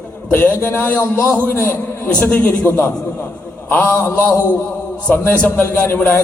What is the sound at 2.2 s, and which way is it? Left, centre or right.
A man's voice, left.